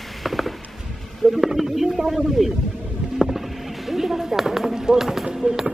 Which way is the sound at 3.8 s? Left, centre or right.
Centre.